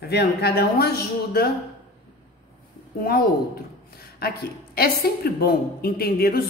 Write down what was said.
Tá vendo? Cada um ajuda um ao outro. Aqui, é sempre bom entender os